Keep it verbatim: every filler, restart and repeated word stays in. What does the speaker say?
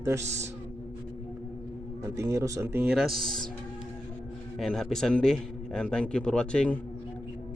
Antingeros, antingeras. And happy Sunday and thank you for watching.